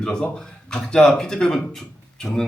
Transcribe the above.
들어서 각자 피드백을 줬는.